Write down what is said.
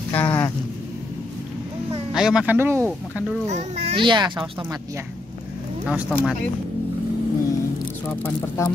Kan. Ayo makan dulu, makan dulu. Iya, saus tomat ya. Saus tomat. Suapan pertama.